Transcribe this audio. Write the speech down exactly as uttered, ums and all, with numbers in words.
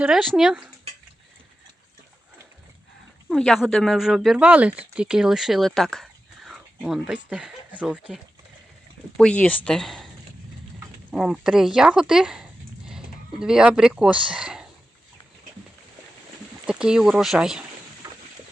Черешня. Ну, ягоди ми вже обірвали, тут тільки лишили так. Вон, бачите, жовті. Поїсти. Вон три ягоди, дві абрикоси. Такий урожай.